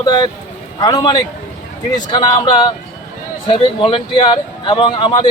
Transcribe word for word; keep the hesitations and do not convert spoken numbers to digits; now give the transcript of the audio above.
আনুমানিক তিরিশখানা আমরা civic volunteer এবং আমাদের।